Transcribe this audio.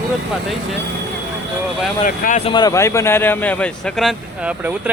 સુરતમાં થઈ છે. તો ભાઈ, અમારા ખાસ અમારા ભાઈબંધ હારે અમે ભાઈ સંક્રાંત આપણે ઉત્તરાયણ.